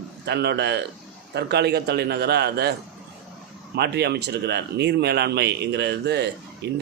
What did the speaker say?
தன்னோட தற்காலிக தலைநகராக அதை மாற்றி அமைச்சிருக்கிறார். நீர் மேலாண்மைங்கிறது.